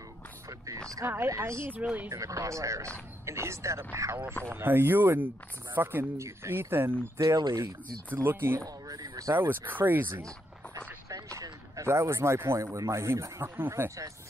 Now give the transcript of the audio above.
Put these He's really easy in the crosshairs. And is that a powerful enough? You and fucking Ethan Daly looking. That was crazy. That was my point with my email.